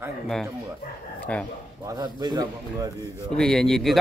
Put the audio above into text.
2010. Quả thật bây giờ mọi người thì quý vị nhìn cái.